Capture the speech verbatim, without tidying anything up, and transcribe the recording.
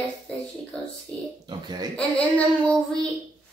Yes, they should go see it. Okay. And in the movie,